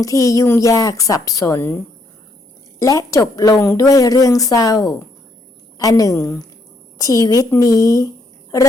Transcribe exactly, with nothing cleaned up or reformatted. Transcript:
ที่ยุ่งยากสับสน และจบลงด้วยเรื่องเศร้า อนึ่ง ชีวิตนี้